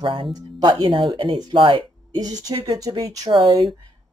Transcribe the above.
But, you know, and it's like, this is too good to be true.